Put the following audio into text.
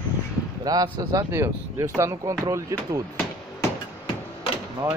Graças a Deus. Deus está no controle de tudo. Nós.